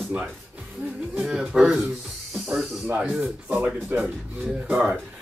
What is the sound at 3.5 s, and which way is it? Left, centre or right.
Speech, right.